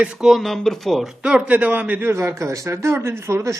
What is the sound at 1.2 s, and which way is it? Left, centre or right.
Speech, right.